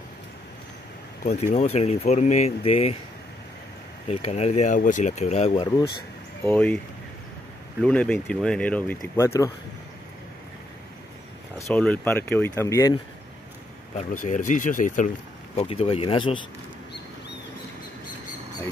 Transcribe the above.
Continuamos en el informe de el canal de aguas y la quebrada Guarrús. Hoy, lunes 29 de enero 24. A solo el parque hoy también para los ejercicios. Ahí están un poquito gallinazos. Ahí.